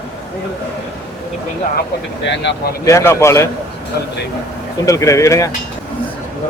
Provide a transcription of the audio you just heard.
இதுக்கு வந்து ஆப்பத்துக்கு தேங்காய் பால். தேங்காய் பால், சுண்டல் கிரேவி எடுங்க.